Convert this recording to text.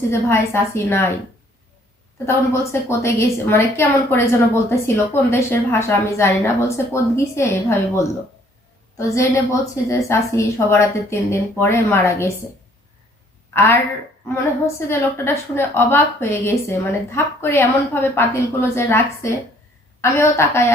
যে ভাই চাচি নাই। তো তখন বলছে কোতে গেছে, মানে কেমন করে যেন বলতেছিল, কোন দেশের ভাষা আমি জানি না, বলছে কোত গেছে এভাবে বললো। তো জেনে বলছে যে চাচি সবার রাতে 3 দিন পরে মারা গেছে। আর মনে হচ্ছে যে লোকটা শুনে অবাক হয়ে গেছে, মানে ধাপ করে এমন ভাবে পাতিলগুলো যে রাখছে, আমিও তাকায়।